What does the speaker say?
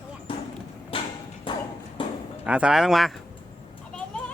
สไลด์ลงมา